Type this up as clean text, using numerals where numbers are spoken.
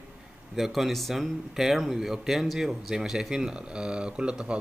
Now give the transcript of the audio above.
The constant term we obtain zero. زي ما شايفين كل التفاضل.